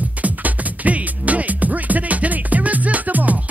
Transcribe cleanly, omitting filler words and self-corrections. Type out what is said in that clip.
DJ Ray today, irresistible.